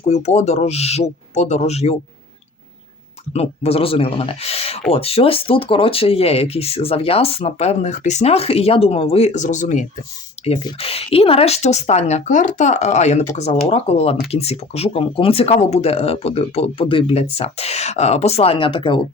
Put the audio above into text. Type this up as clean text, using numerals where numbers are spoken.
Подорожжю, подорожю. Ну, ви зрозуміли мене. От, щось тут, коротше, є якийсь зав'яз на певних піснях, і я думаю, ви зрозумієте, яких. І нарешті остання карта. А, я не показала оракули, ладно, в кінці покажу, кому цікаво буде, подивляться. Послання таке от.